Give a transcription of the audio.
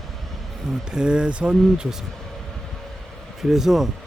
대선조선. 그래서.